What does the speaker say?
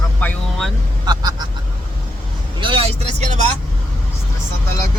Parang payungan. Ikaw ya, stress ka na ba? Stress na talaga.